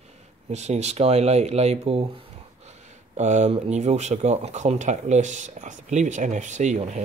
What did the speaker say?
You see the Skylake label, and you've also got a contactless, I believe it's NFC on here.